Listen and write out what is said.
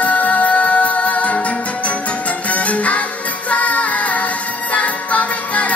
アンドトワ3歩目から。